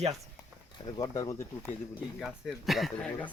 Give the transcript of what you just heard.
আছে। গড্ডার মধ্যে একটু উঠিয়ে দিব। গাছের। গাছের উপরে।